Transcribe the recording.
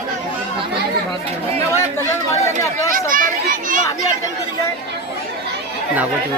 धन्यवाद. गजानन माळी यांनी आपल्याला सहकार्याची पूर्ण आम्ही या ठिकाणी केलेली आहे. नागोठणे.